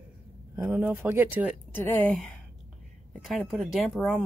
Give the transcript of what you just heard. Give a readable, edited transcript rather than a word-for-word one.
I don't know if I'll get to it today. It kind of put a damper on